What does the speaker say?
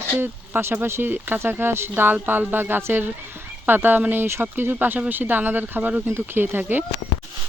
পাশাপাশি কাঁচা ঘাস, ডাল পাল বা গাছের পাতা, মানে সব কিছুর পাশাপাশি দানাদার খাবারও কিন্তু খেয়ে থাকে।